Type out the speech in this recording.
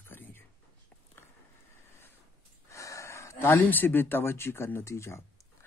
करेंगे। तालीम से बेतवज्जी का नतीजा।